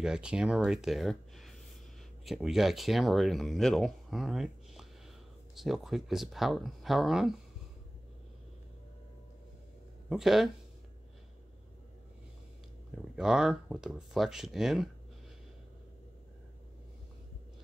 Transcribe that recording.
Got a camera right there. We got a camera right in the middle. All right. Let's see how quick is it. Power on? Okay. There we are with the reflection in.